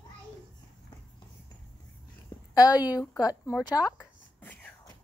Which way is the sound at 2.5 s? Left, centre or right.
Centre.